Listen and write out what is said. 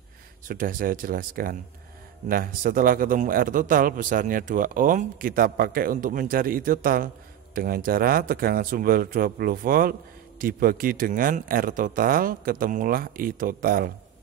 Sudah saya jelaskan. Nah, setelah ketemu R total besarnya 2 ohm, kita pakai untuk mencari I total dengan cara tegangan sumber 20 volt dibagi dengan R total, ketemulah I total.